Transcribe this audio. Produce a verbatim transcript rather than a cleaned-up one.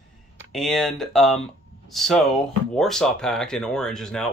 And um, so Warsaw Pact in orange is now